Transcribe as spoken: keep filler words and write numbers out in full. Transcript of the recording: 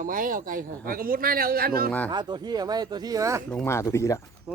ไหมเอาไก่ ไปกระมุดมาแล้วกัน ลงมา มาตัวที่ไหมตัวที่นะ ลงมาตัวทีละ